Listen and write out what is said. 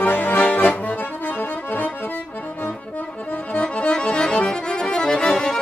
(no speech)